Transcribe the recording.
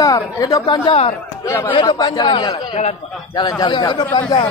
Hidup Ganjar. Hidup Ganjar. Jalan, jalan, jalan, jalan. Hidup Ganjar.